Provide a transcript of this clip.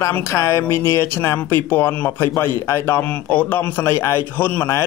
5 ខែមីនា ឆ្នាំ2023 ឯកឧត្តមឧត្តមសេនីយ៍ឯកហ៊ុនម៉ាណែត។